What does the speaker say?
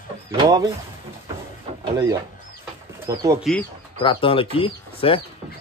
Jovem, olha aí, ó. Só tô aqui, tratando aqui, certo?